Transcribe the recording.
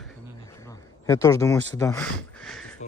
Не, не, сюда. Я тоже думаю, сюда.